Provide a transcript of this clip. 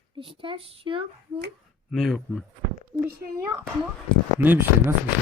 Bir taş yok mu? Ne yok mu? Bir şey yok mu? Ne bir şey? Nasıl bir şey?